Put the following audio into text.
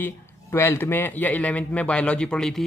12th में या 11th में बायोलॉजी पढ़ी थी।